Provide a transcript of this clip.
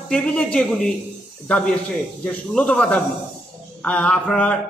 টেবিলে যেগুলি দাবি এসে, যে 16 দফা দাবি, আপনারা।